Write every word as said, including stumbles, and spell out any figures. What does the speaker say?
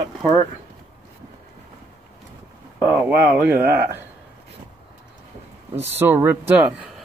Part. Oh wow, look at that. It's so ripped up.